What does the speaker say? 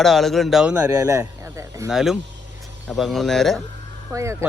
ആളുകൾ ഉണ്ടാവും അറിയാം അല്ലേ? എന്നാലും അപ്പൊ ഞങ്ങൾ നേരെ പോയോക്കാം.